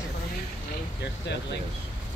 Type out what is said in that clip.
They're settling.